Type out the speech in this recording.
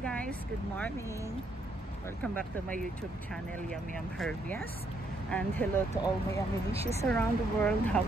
Guys, good morning. Welcome back to my YouTube channel, Yam Yam Hervias. And hello to all my Amilicious around the world. How